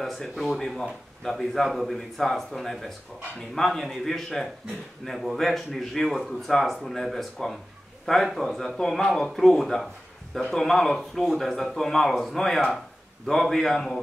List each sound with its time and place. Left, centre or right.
0.0 s a man's voice: centre